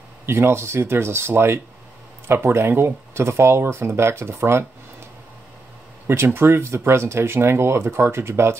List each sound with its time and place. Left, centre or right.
0.3 s speech: right
6.0 s speech: right